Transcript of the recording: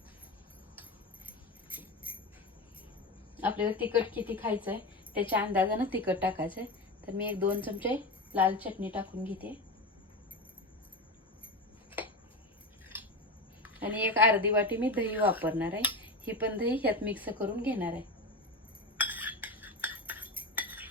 आपल्याला तिखट किती खायचं आहे त्याच्या अंदाजानं तिखट टाकायचं आहे. तर मी एक 2 चमचे लाल चटणी टाकून घेते आणि एक अर्धी वाटी मी दही वापरणार आहे. ही पण दही ह्यात मिक्स करून घेणार आहे.